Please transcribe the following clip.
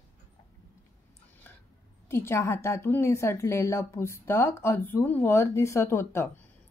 तिच्या हातातून निसटलेलं पुस्तक अजून वर दिसत होतं.